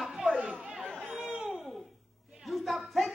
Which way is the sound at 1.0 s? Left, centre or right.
Centre.